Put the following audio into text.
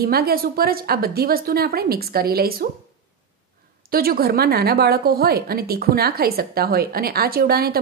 ધીમા ગેસ ઉપર જ આ બધી વસ્તુને આપણે મિક્સ કરી લઈશું. તો જો ઘરમાં નાના બાળકો હોય અને તીખું ના ખાઈ શકતા હોય અને આ ચેવડાને